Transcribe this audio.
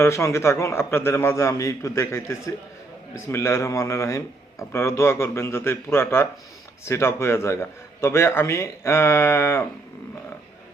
সঙ্গে থাকুন, আপনাদের মাঝে আমি একটু দেখাইতেছি। বিসমিল্লাহির রহমানির রহিম। আপনারা দোয়া করবেন যাতে পুরাটা সেট আপ হয়ে যায়। তবে আমি